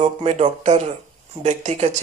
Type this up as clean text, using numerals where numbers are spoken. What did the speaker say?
में डॉक्टर व्यक्ति का।